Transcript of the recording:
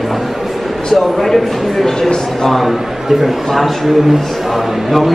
So right over here is just different classrooms. Normally.